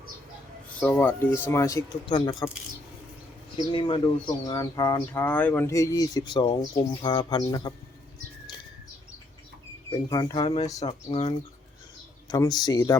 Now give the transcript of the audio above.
สวัสดีสมาชิกทุกท่านนะครับ คลิปนี้มาดูส่งงานพานท้ายวันที่ 22 กุมภาพันธ์นะครับ เป็นพานท้ายไม้สักงานทำสีดำ